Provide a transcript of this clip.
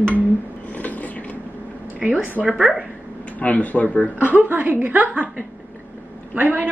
Are you a slurper? I'm a slurper. Oh my god. Why am I